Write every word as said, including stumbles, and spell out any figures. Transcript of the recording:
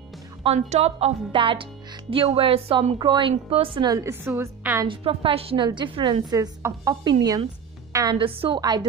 On top of that, there were some growing personal issues and professional differences of opinions, and so I